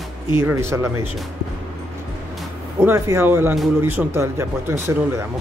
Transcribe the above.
y realizar la medición. Una vez fijado el ángulo horizontal ya puesto en cero, le damos